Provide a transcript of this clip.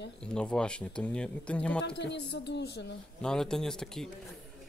No właśnie, ten nie ma takiego. Tamten jest za duży, no. No ale ten jest taki.